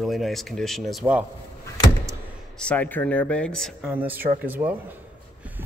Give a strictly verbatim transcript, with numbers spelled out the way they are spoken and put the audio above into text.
Really nice condition as well. Side curtain airbags on this truck as well.